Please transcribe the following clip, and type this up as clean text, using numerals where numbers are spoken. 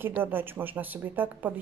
Dodać można sobie tak pod.